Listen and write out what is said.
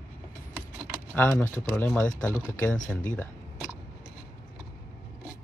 Ah, nuestro problema de esta luz que queda encendida.